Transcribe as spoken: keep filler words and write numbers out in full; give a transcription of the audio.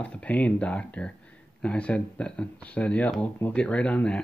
The pain, doctor. And I said, said, yeah, we'll, we'll get right on that.